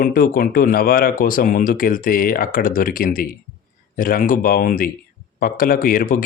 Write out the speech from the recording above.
కొంటూ కొంటూ నవారా కోసం ముందుకెళ్తే అక్కడ దొరికింది. రంగు బావుంది. పక్కలకు ఎరుపు.